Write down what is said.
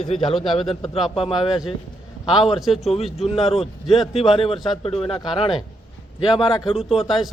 શ્રી ઝાલોદને આવેદનપત્ર આપવામાં આવ્યા છે. આ વર્ષે 24 જૂનના રોજ જે અતિભારે વરસાદ પડ્યો એના કારણે જે અમારા ખેડૂતો હતા એ